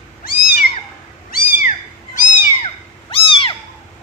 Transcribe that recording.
(no speech)